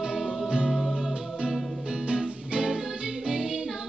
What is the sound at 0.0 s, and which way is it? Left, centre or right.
Music, centre.